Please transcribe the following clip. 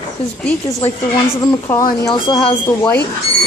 His beak is like the ones of the macaw, and he also has the white.